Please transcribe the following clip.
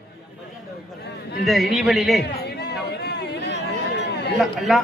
இந்த இனிவெளியிலே.